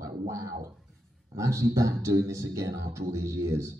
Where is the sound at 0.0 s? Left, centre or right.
Right.